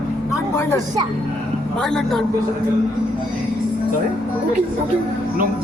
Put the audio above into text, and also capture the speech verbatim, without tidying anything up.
Not boiler. Boiler, not Sorry? Cooking, cooking. No.